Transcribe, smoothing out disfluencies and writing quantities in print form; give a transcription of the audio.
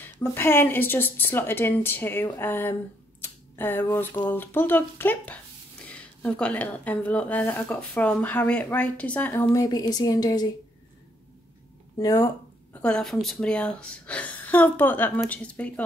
My pen is just slotted into a rose gold bulldog clip. I've got a little envelope there that I got from Harriet Wright Design, or maybe Izzy and Daisy. No, I got that from somebody else. I've bought that much this week.